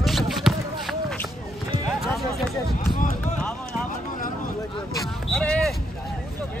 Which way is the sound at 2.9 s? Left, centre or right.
Left.